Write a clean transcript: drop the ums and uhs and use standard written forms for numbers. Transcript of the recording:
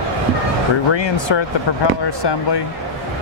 We reinsert the propeller assembly.